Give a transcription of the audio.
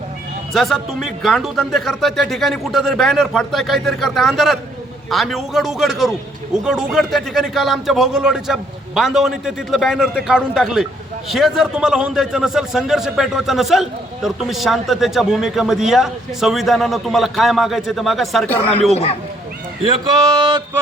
जसं तुम्ही गांडू धंदे करताय, त्या ठिकाणी कुठं तरी बॅनर फाडताय, काहीतरी करताय अंधारात, आम्ही उघड उघड करू, उघड उघड. त्या ठिकाणी काल आमच्या भोगलवाडीच्या बांधवांनी ते तिथलं बॅनर ते काढून टाकले. हे जर तुम्हाला होऊन द्यायचं नसेल, संघर्ष पेटवायचा नसेल, तर तुम्ही शांततेच्या भूमिकेमध्ये या. संविधानानं तुम्हाला काय मागायचं ते मागा, सरकारनं आम्ही बघून. एकच.